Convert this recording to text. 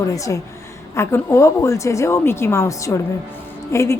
চড়েছে। এখন ও বলছে যে ও মিকি মাউস চড়বে। এইদিকে।